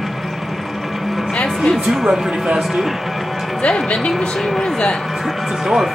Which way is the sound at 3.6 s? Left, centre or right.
Left.